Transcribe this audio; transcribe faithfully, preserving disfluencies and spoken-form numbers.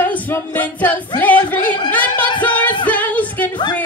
From mental slavery, none but ourselves can free.